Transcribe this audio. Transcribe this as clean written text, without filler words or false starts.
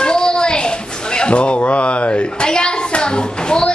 Bullets. All right. I got some bullets.